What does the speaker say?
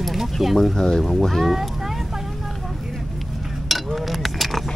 Xuống bán hơi mà không có hiệu.